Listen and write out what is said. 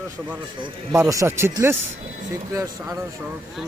1200। আর ছিটলেস?